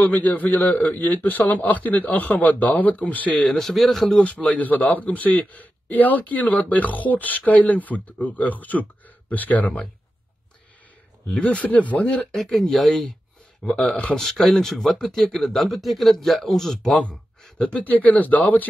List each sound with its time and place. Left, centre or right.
0.0 s a man's voice: left
3.4 s speech: centre
4.2 s a man's voice: left
11.3 s speech: left
12.0 s speech: left
12.6 s speech: centre
17.0 s a sound: left
17.8 s a man's voice: left